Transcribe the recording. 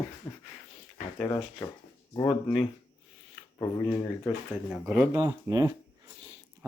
A teraz co? Głodny. Powinieneś dostać nagroda, nie?